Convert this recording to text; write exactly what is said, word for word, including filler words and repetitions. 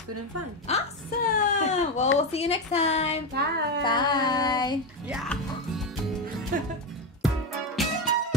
Good and fun. Awesome. Well, we'll see you next time. Bye. Bye. Yeah.